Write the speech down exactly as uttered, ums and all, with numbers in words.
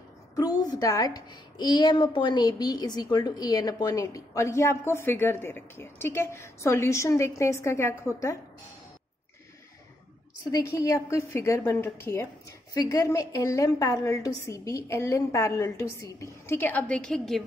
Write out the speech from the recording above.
Prove that A M upon A B is equal to A N upon A D, और ये आपको figure दे रखी है, ठीक है। सॉल्यूशन देखते हैं इसका क्या होता है। सो, देखिए ये आपको एक फिगर बन रखी है। फिगर में L M parallel to C B, L N parallel to C D, ठीक है। अब देखिए गिवन।